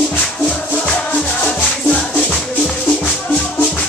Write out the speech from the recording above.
(no speech)